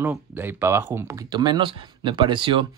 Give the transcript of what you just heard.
De ahí para abajo un poquito menos. Me pareció.